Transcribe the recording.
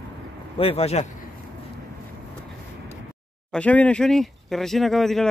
Puede fallar. Allá viene Johnny, que recién acaba de tirar la